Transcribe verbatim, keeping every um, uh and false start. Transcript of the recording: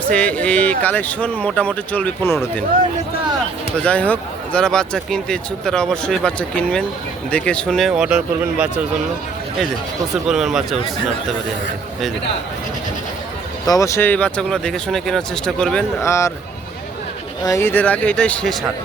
এই কালেকশন মোটামুটি চলবে পনেরো দিন। তো যাই হোক, যারা বাচ্চা কিনতে ইচ্ছুক তারা অবশ্যই বাচ্চা কিনবেন, দেখে শুনে অর্ডার করবেন বাচ্চার জন্য। এই যে প্রচুর পরিমাণ বাচ্চা উঠছে নাড়তে পারি হাটে। এই যে, তো অবশ্যই এই বাচ্চাগুলো দেখে শুনে কেনার চেষ্টা করবেন। আর ঈদের আগে এটাই শেষ হাট।